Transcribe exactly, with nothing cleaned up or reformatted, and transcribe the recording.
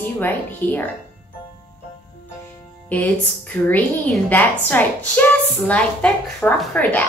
Right here. It's green. That's right, just like the crocodile.